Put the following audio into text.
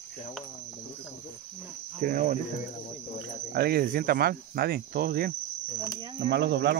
¿Tienen agua bendita? ¿Alguien se sienta mal? Nadie, todos bien. Nomás los doblaron.